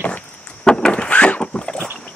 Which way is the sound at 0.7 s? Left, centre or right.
Centre.